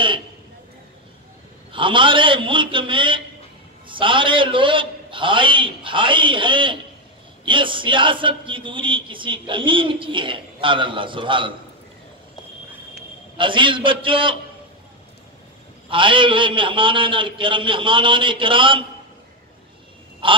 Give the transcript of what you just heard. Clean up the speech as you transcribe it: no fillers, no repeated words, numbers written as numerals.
हमारे मुल्क में सारे लोग भाई भाई हैं। ये सियासत की दूरी किसी कमीन की है। सुभान अल्लाह, सुभान अल्लाह। अजीज बच्चों, आए हुए मेहमानान कराम।